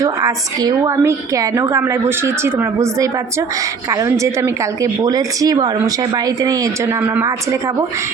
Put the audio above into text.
আজকেও আমি কেন গামলায় বসিয়েছি তোমরা বুঝতেই পারছো, কারণ যেহেতু আমি কালকে বলেছি বরমশাই বাড়িতে নেই, এর জন্য আমরা মা ছেলে খাবো।